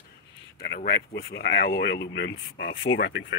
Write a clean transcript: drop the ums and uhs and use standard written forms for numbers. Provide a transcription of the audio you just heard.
that are wrapped with alloy aluminum full wrapping